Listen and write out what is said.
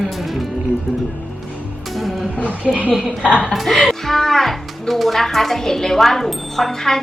ดีขึ้นอยู่ อืมโอเคค่ะ ถ้าดูนะคะจะเห็นเลยว่าหลุมค่อนข้าง